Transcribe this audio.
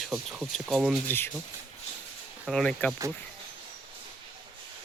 সবচেয়ে কমন দৃশ্য। আর অনেক কাপড়।